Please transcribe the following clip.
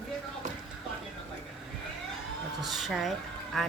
เราจะใช้อั